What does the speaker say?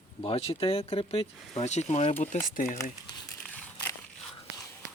Бачите, як рипить? Значить, має бути стиглий.